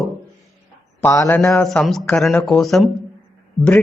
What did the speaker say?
పాలనా సంస్కరణ కోసం.